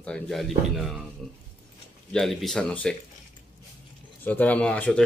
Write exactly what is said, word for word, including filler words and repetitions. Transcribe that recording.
Tayong Jollibee ng Jollibee San Jose. So tara mga shooter.